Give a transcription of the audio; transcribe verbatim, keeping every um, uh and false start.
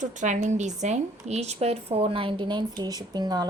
Trending design each pair four ninety nine free shipping all.